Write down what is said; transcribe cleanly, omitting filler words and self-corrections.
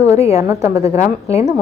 ஒரு 250 கிராம்லேருந்து.